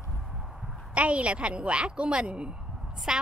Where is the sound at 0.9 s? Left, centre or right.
Right.